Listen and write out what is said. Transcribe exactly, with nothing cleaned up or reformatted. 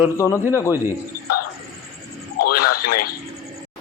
ડરતો નથી ને કોઈથી? કોઈનાથી નહીં.